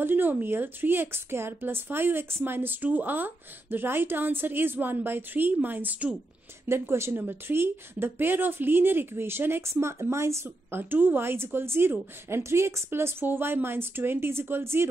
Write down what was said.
Polynomial 3x square plus 5x minus 2 are? The right answer is 1 by 3 minus 2. Then question number 3, the pair of linear equation x minus 2y is equal 0 and 3x plus 4y minus 20 is equal 0.